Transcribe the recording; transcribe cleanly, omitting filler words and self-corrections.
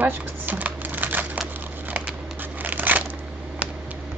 Пачкаться.